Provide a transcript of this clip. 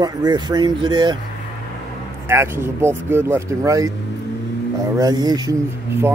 Front and rear frames are there. Axles are both good, left and right. Radiation fine.